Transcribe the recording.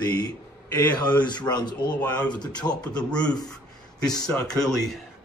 The air hose runs all the way over the top of the roof. This curly